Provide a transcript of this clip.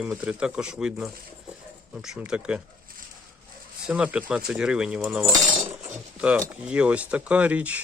Також видно. В общем, таке. Ціна 15 гривень і вона ваша. Так, є ось така річ.